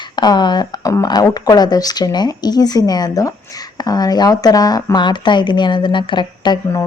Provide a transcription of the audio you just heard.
ಉಟ್ಕೊಳ್ಳೋದಷ್ಟೇ, ಈಸಿನೇ ಅದು. ಯಾವ ಥರ ಮಾಡ್ತಾಯಿದ್ದೀನಿ ಅನ್ನೋದನ್ನು ಕರೆಕ್ಟಾಗಿ.